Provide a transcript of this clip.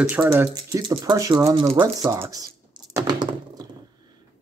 To try to keep the pressure on the Red Sox.